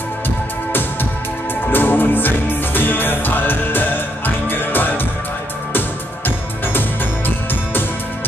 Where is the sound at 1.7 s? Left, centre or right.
Left.